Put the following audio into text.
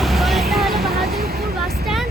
তো এটা হলো বাহাদুরপুর বাস স্ট্যান্ড।